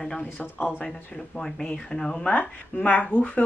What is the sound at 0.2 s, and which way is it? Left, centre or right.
Speech, left.